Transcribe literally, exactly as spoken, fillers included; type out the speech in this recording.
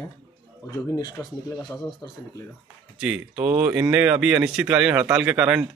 और जो भी निष्कर्ष निकलेगा शासन स्तर से निकलेगा। जी, तो इनने अभी अनिश्चितकालीन हड़ताल के कारण।